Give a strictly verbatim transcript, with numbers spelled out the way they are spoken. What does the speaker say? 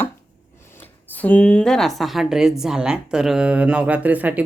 सुंदर असा हा ड्रेस झाला आहे. तर नवरात्रीसाठी.